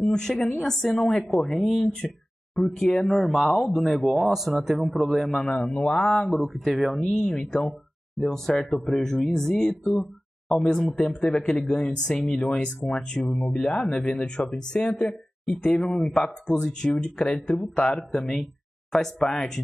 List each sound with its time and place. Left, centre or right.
0.0 s a woman's voice: centre
1.9 s speech: centre
5.4 s speech: centre
6.0 s speech: centre
7.0 s speech: centre